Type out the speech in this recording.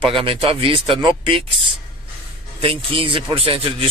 Pagamento à vista no Pix tem 15% de